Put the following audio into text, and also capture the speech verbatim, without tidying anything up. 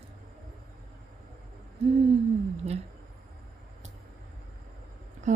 อืมนะ